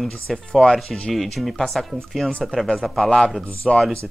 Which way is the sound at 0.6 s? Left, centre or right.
Centre.